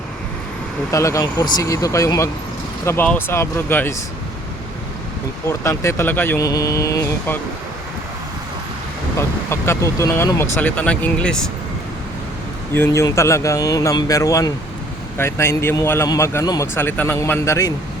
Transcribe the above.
Kung talagang pursigido kayong magtrabaho sa abroad, guys, importante talaga yung pagkatuto ng ano, magsalita ng English. Yun yung talagang number one. Kahit na hindi mo alam magsalita ng Mandarin.